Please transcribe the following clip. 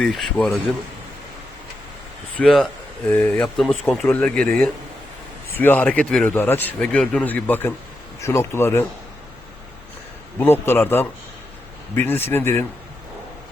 Değişmiş bu aracın. Suya yaptığımız kontroller gereği suya hareket veriyordu araç ve gördüğünüz gibi bakın şu noktaları, bu noktalardan birinci silindirin.